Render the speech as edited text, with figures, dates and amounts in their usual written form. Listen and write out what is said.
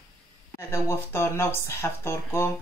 هذا هو فطورنا، والصحة فطوركم.